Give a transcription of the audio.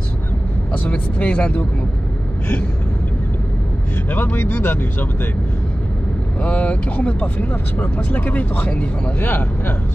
Als we met z'n tweeën zijn, doe ik hem op. En wat moet je doen dan nu, zo meteen? Ik heb gewoon met een paar vrienden afgesproken, maar het is lekker weer toch, Andy, vandaag. Ja.